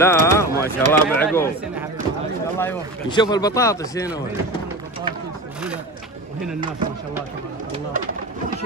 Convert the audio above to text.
لا ما شاء الله أبو عقوب. الله يوفقك. نشوف البطاطس هنا. البطاطس وهنا الناس ما شاء الله تبارك الله.